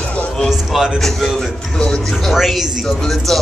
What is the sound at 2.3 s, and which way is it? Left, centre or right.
Music, centre.